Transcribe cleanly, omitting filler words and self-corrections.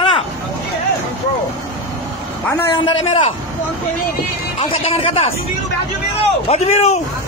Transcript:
Mana? Mana yang dari merah? Angkat tangan ke atas. Baju biru. Baju biru.